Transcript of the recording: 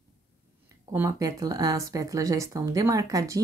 Como as pétalas já estão demarcadinhas,